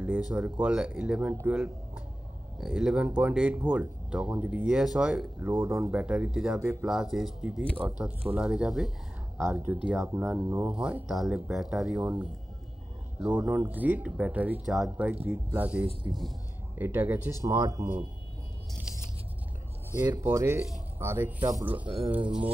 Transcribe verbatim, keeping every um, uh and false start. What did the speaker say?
Less or equal eleven twelve eleven point eight volt। তখন যদি yes হয়, load on ব্যাটারিতে যাবে প্লাস এসপিভি, অর্থাৎ সোলারে যাবে। আর যদি আপনার নো হয়, তাহলে battery on load on grid, battery charge by grid plus S P V। এটা গেছে স্মার্ট মোড। এরপরে আরেকটা মোড।